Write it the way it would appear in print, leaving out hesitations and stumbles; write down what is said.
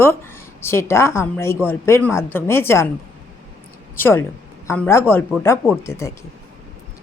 সেটা আমরা এই গল্পের মাধ্যমে জানব। চলো আমরা গল্পটা পড়তে থাকি।